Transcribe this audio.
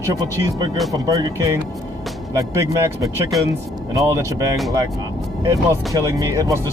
Triple cheeseburger from Burger King, like Big Macs, McChickens, and all that shebang. Like, it was killing me. It was.